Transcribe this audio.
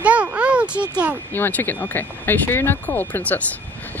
No, I want chicken. You want chicken? Okay. Are you sure you're not cold, princess?